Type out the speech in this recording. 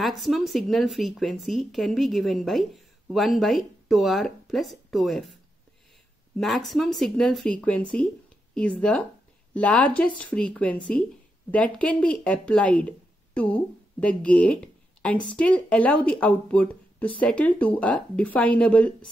Maximum signal frequency can be given by 1 by tau R plus tau F. Maximum signal frequency is the largest frequency that can be applied to the gate and still allow the output to settle to a definable